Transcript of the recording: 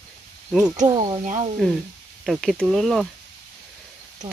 Ừ. Trò nhau. Ừ. Đầu kia tụ lo lo.